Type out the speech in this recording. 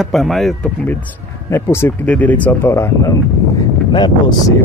Rapaz, mas eu tô com medo. Não é possível que dê direitos autorais, não. Não é possível.